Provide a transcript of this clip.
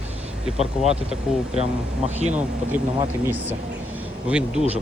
І паркувати таку прям махіну потрібно мати місце. Бо він дуже.